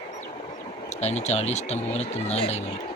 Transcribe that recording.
അതിന് ചളി ഇഷ്ടം പോലെ തിന്നാണ്ടായി.